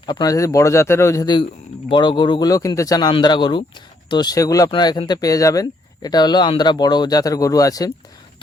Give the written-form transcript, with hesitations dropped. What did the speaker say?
আপনারা যদি বড় জাতেরও যদি বড় গরুগুলো কিনতে চান, আন্ধ্রা গরু, তো সেগুলো আপনারা এখান থেকে পেয়ে যাবেন। এটা হলো আন্ধ্রা বড় জাতের গরু আছে।